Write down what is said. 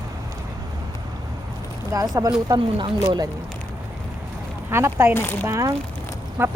Sa balutan muna ang lola niyo. Hanap tayo ng ibang.